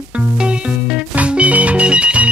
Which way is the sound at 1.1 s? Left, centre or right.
Right.